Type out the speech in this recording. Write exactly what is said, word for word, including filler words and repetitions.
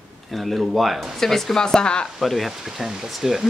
In a little while. Så vi skulle vara så här. Why do we have to pretend? Let's do it.